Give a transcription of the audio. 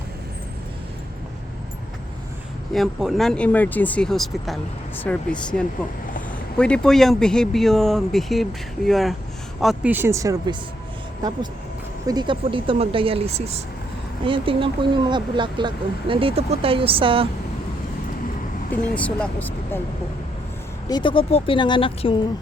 Yan po, non-emergency hospital service. Yan po. Pwede po yung behavior outpatient service. Tapos, pwede ka po dito mag-dialysis. Ayan, tingnan po yung mga bulaklak. Oh. Nandito po tayo sa Peninsula Hospital po. Dito ko po pinanganak yung